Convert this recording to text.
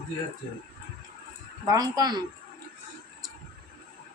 বারণ কর না।